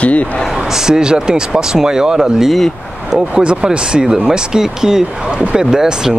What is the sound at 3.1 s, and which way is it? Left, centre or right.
Speech, right.